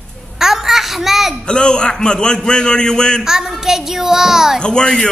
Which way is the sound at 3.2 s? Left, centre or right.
Centre.